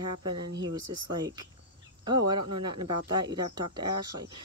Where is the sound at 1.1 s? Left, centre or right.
Centre.